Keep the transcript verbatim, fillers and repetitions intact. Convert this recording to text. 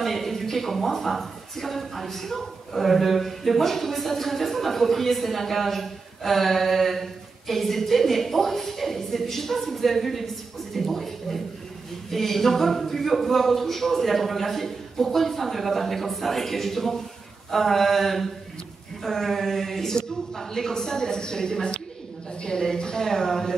Éduquée comme moi, enfin, c'est quand même hallucinant. Euh, le, le, moi, j'ai trouvé ça très intéressant d'approprier ces langages. Euh, et ils étaient mais horrifiés. Ils étaient, je ne sais pas si vous avez vu l'émission, ils étaient horrifiés. Et ils n'ont pas pu voir autre chose. Et la pornographie, pourquoi une femme ne va pas parler comme ça et que justement, euh, euh, et surtout parler comme ça de la sexualité masculine, parce qu'elle est très... Euh,